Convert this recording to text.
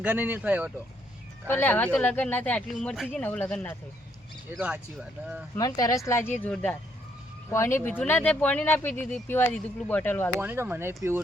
લગન નહીં થયો હતો. એટલે હવે તો લગન ના થાય, આટલી ઉંમર થઈ ગઈ ને, હવે લગન ના થાય. એ તો સાચી વાત હા. મને તરસ લાગી જોરદાર. પાણી પીધું ના તે પાણી ના પી દીધું, પીવા દીધું પેલું બોટલ વાળું. પાણી તો મને પીવું.